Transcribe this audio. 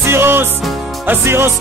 Assurance, assurance.